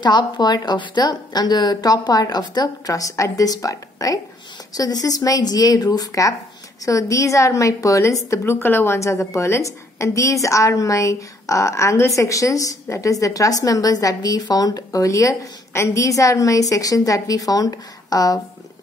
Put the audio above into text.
Top part of the, on the top part of the truss at this part, right? So this is my GI roof cap. So these are my purlins, the blue color ones are the purlins, and these are my angle sections, that is the truss members that we found earlier, and these are my sections that we found.